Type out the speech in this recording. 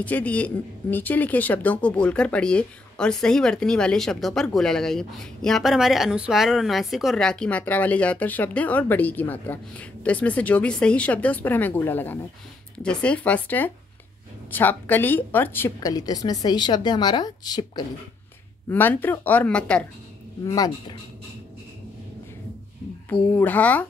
नीचे लिखे शब्दों को बोलकर पढ़िए और सही वर्तनी वाले शब्दों पर गोला लगाइए। यहाँ पर हमारे अनुस्वार और अनुनासिक और रा की मात्रा वाले ज़्यादातर शब्द हैं और बड़ी की मात्रा, तो इसमें से जो भी सही शब्द है उस पर हमें गोला लगाना है। जैसे फर्स्ट है छापकली और छिपकली, तो इसमें सही शब्द है हमारा छिपकली। मंत्र और मतर, मंत्र। बूढ़ा।